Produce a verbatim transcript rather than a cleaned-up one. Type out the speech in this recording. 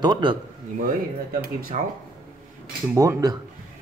Tốt được thì mới thì châm kim sáu, kim bốn cũng được.